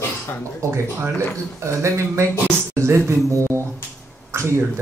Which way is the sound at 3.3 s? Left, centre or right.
Right.